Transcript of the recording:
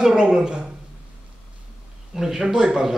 Rrogën, tha. Unë e kisha boj pazar.